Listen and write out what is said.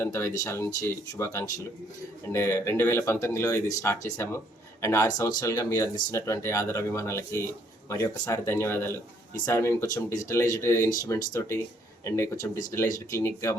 దంత వైద్యశాల నుంచి శుభాకాంక్షలు. అండ్ 2019లో ఇది స్టార్ట్ చేశాము. అండ్ 6 సంవత్సరాలుగా మీరు అందిస్తున్నటువంటి ఆదర అభిమానాలకి మరి ఒకసారి ధన్యవాదాలు. ఈసారి మేము కొంచెం డిజిటలైజ్డ్ ఇన్స్ట్రుమెంట్స్ తోటి అండ్ కొంచెం డిజిటలైజ్డ్ క్లినిక్గా.